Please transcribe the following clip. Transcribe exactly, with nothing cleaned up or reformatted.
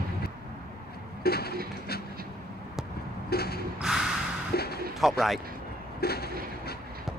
Top right.